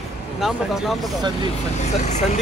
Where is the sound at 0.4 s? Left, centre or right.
Centre.